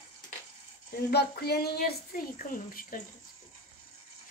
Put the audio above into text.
Şimdi bak, kulenin yarısı yıkılmamış gördüğünüz gibi.